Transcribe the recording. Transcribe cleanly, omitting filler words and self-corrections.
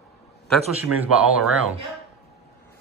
That's what she means by all around. Yep.